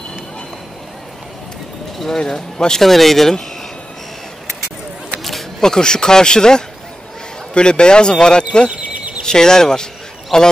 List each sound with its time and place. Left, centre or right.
2.1 s a man's voice: left
2.8 s speech: centre
5.6 s a man's voice: left
8.6 s a sound: right
9.2 s a man's voice: left